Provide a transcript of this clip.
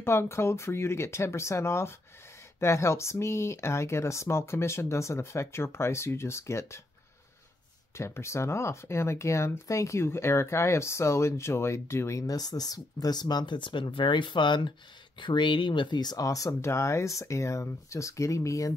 Coupon code for you to get 10% off. That helps me. I get a small commission. Doesn't affect your price. You just get 10% off. And again, thank you, Eric. I have so enjoyed doing this month. It's been very fun creating with these awesome dies and just getting me